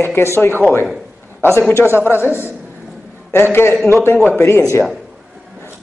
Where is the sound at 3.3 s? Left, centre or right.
Left.